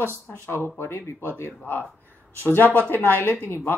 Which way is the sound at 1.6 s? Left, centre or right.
Left.